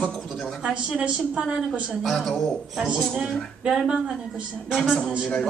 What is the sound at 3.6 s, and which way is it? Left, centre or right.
A man's voice, centre.